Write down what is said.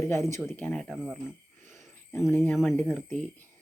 ഒരു കാര്യം ചോദിക്കാനായിട്ടാന്ന് പറഞ്ഞു. അങ്ങനെ ഞാൻ വണ്ടി നിർത്തി.